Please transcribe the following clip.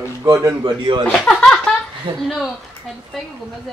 Gordon Guardiola. No, hatutaki kumeza.